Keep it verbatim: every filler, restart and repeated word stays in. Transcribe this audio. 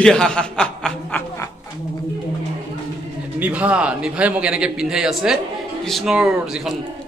নিভা নিভাই মোক এনেকে পিন্ধাই আছে কৃষ্ণৰ যিখন।